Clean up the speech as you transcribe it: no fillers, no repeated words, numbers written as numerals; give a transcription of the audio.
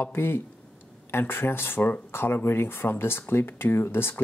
Copy and transfer color grading from this clip to this clip.